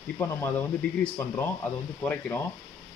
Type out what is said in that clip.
இப்போ நம்ம அதை வந்து டிக்ரீஸ் பண்ணுறோம், அதை வந்து குறைக்கிறோம்.